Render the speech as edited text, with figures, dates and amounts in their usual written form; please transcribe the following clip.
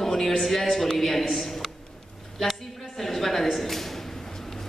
Como universidades bolivianas. Las cifras se los van a decir.